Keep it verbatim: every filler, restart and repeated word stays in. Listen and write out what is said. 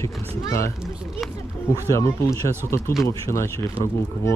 Красота. Ух ты, а мы, получается, вот оттуда вообще начали прогулку. Вон.